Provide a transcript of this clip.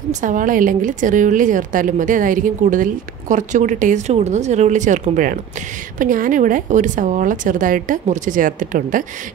സവാള ഇല്ലെങ്കിൽ ചെറിയുള്ളി ചേർത്താലും മതി, അതായിരിക്കും കൂടുതൽ കുറച്ചുകൂടി ടേസ്റ്റ് കൂടുന്നത് ചെറിയുള്ളി ചേർക്കുമ്പോഴാണ്. അപ്പോൾ ഞാനിവിടെ ഒരു സവാള ചെറുതായിട്ട് മുറിച്ച് ചേർത്തിട്ടുണ്ട്.